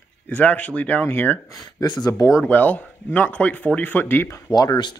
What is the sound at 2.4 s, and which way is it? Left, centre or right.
Speech, left.